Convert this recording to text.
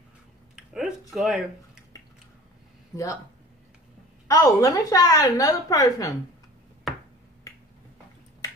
It's good. Yep. Oh, let me shout out another person.